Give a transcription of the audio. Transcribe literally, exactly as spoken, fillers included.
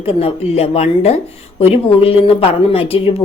ഇല്ല. വണ്ട് ഒരു പൂവിൽ നിന്ന് പറന്ന് മറ്റൊരു.